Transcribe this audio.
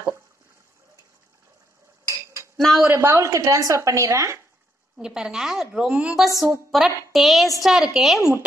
நான் ஒரு பவுலுக்கு ட்ரான்ஸ்ஃபர் பண்ணிடுறேன். இங்கே பாருங்க, ரொம்ப சூப்பராக டேஸ்ட்டாக இருக்கே முட்டை.